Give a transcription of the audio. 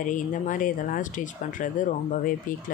இந்த மாதிரி இதெல்லாம் ஸ்டிச் பண்ணுறது ரொம்பவே பீக்கில்.